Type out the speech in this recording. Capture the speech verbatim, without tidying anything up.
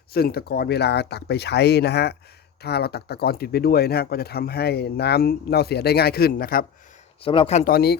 ซึ่งตะกอนเวลาตักไปใช้นะฮะถ้าเราตักตะกอนติดไปด้วยนะฮะก็จะทำให้น้ำเน่าเสียได้ง่ายขึ้นนะครับ สำหรับขั้นตอนนี้